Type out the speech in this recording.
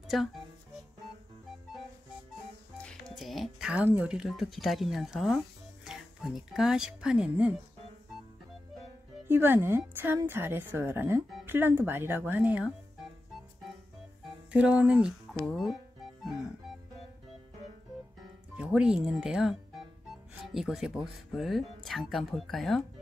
이제 다음 요리를 또 기다리면서 보니까 식판에는 Hyvä는 참 잘했어요 라는 핀란드 말이라고 하네요. 들어오는 입구 홀이 있는데요. 이곳의 모습을 잠깐 볼까요?